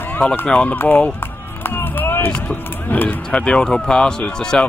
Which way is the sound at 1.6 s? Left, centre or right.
Left.